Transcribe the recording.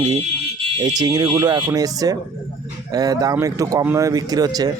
এই চিংড়িগুলো এখন এসছে, দাম একটু কম দামে বিক্রি হচ্ছে।